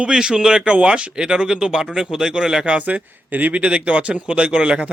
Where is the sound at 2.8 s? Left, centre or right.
Right.